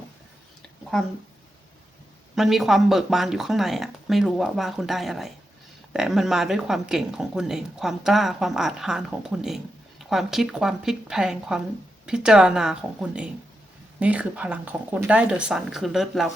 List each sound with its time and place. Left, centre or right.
2.3 s speech: centre